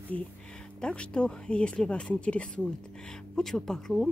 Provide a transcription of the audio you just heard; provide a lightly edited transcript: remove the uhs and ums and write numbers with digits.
Так что, если вас интересует почвопокровные